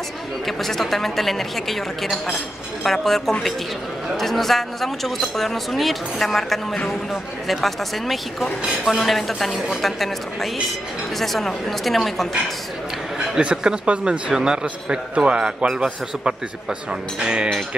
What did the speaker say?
Que pues es totalmente la energía que ellos requieren para poder competir. Entonces nos da mucho gusto podernos unir, la marca número 1 de pastas en México, con un evento tan importante en nuestro país. Entonces eso nos tiene muy contentos. Lizeth, ¿qué nos puedes mencionar respecto a cuál va a ser su participación? ¿Qué